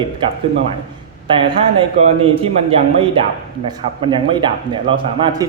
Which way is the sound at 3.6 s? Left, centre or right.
Centre.